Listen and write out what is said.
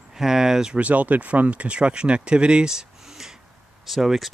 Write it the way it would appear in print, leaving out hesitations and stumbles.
has resulted from construction activities. So